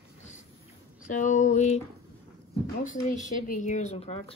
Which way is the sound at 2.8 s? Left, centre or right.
Left.